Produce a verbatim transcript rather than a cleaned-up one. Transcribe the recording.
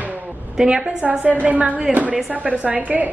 Tenía pensado hacer de mango y de fresa, pero ¿saben qué?